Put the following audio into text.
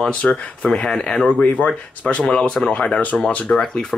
Monster from your hand and or graveyard. Special one level 7 or higher dinosaur monster directly from